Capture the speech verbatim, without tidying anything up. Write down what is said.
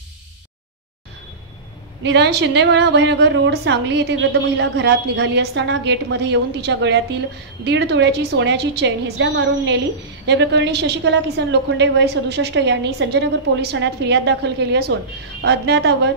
निदान शिंदेमळा अभयनगर रोड सांगली येथे वृद्ध महिला घरात निघाली असताना गेटमध्ये येऊन तिच्या गळ्यातील दीड तोळ्याची सोन्याची चेन हिसडा मारून नेली. या प्रकरणी शशिकला किसन लोखंडे वय सदुसष्ट यांनी संजयनगर पोलीस ठाण्यात फिर्याद दाखल केली असून अज्ञातावर.